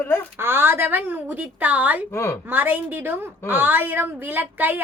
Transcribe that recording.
ஆதவன் உதித்தால் மறைந்திடும் ஆயிரம் விளக்கை.